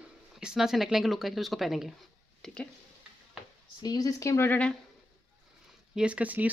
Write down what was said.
इस तरह से नेकलाइन का लुक है तो उसको पहनेंगे, ठीक है। स्लीव्स इसके एम्ब्रॉयडर्ड हैं, ये इसका स्लीव्स।